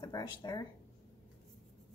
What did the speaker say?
The brush there.